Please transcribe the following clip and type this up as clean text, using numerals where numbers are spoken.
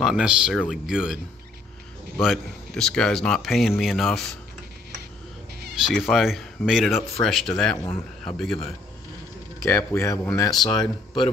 Not necessarily good, but this guy's not paying me enough. See if I made it up fresh to that one, how big of a gap we have on that side. But